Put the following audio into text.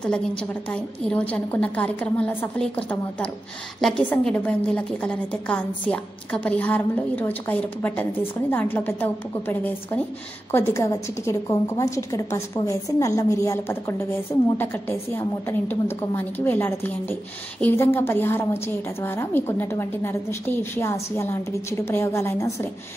తొలగించబడతాయి. ఈరోజు అనుకున్న కార్యక్రమంలో సఫలీకృతమవుతారు. లక్కీ సంఖ్య 78, లక్కీ కలర్ అయితే కాంస్య. ఇక పరిహారంలో ఈరోజు ఒక ఎరుపు బట్టను తీసుకుని దాంట్లో పెద్ద ఉప్పు గుప్పెడు వేసుకొని కొద్దిగా చిటికెడు కుంకుమ, చిటికెడు పసుపు వేసి నల్ల మిరియాలు 11 వేసి మూట కట్టేసి ఆ మూటను ఇంటి ముందు గుమ్మానికి వేలాడదీయండి. ఈ విధంగా పరిహారం చేయటం ద్వారా మీకున్నటువంటి నరదృష్టి, ఈర్ష్య, అసూయ లాంటివి చెడు ప్రయోగాలైనా సరే.